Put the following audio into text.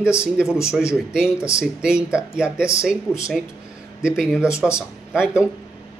assim devoluções de 80%, 70% e até 100%, dependendo da situação, tá? Então,